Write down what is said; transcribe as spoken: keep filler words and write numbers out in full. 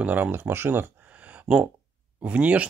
На рамных машинах. Но внешне.